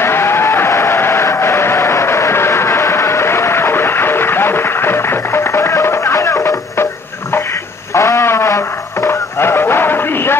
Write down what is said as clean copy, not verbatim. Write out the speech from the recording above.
وفي.